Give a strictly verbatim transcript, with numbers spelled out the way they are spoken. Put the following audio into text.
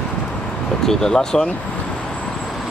Okay, the last one.